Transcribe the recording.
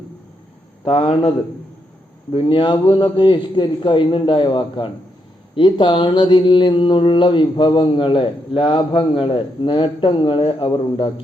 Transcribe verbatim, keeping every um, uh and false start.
താണത്, ദുന്യാവ് എന്നൊക്കെ ശരിക്കും അതിനുണ്ടായ വാക്കാണ്. ഈ താണതിൽ നിന്നുള്ള വിഭവങ്ങളെ, ലാഭങ്ങളെ, നേട്ടങ്ങളെ അവർ ഉണ്ടാക്കി.